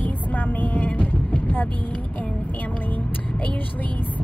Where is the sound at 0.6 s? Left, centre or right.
Left.